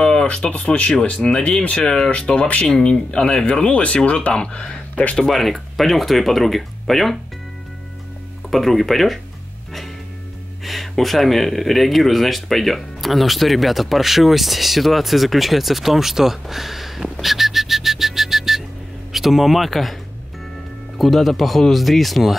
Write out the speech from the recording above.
что-то случилось. Надеемся, что вообще не... она вернулась и уже там. Так что, Барник, пойдем к твоей подруге. Пойдем? К подруге пойдешь? Ушами реагирует, значит, пойдет. Ну что, ребята, паршивость ситуации заключается в том, что Мамака куда-то, походу, сдриснула.